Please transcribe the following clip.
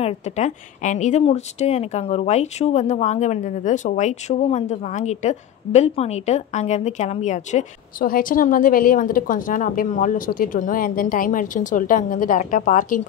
எடுத்துட்டேன். அண்ட் இது முடிச்சுட்டு எனக்கு அங்கே ஒரு ஒயிட் ஷூ வந்து வாங்க வேண்டியிருந்தது. ஸோ ஒயிட் ஷூவும் வந்து வாங்கிட்டு பில் பண்ணிவிட்டு அங்கேருந்து கிளம்பியாச்சு. ஸோ H&Mலேருந்து வெளியே வந்துட்டு கொஞ்ச நேரம் அப்படியே மாலில் சுற்றிட்டு இருந்தோம். And then time ஆயிடுச்சுன்னு சொல்லிட்டு அங்கேருந்து டேரெக்டாக பார்க்கிங்.